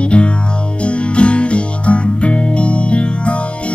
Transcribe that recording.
(no speech)